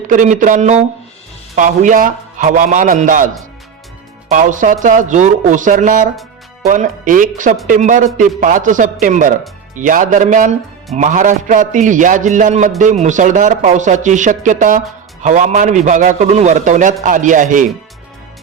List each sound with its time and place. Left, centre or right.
0.1 s speech: right
4.3 s speech: right